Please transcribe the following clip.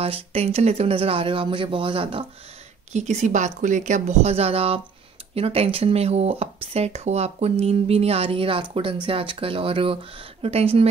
Tension लेते हुए नज़र आ रहे हो आप मुझे बहुत ज़्यादा, कि किसी बात को लेके आप बहुत ज़्यादा टेंशन में हो, अपसेट हो, आपको नींद भी नहीं आ रही है रात को ढंग से आजकल, और टेंशन में।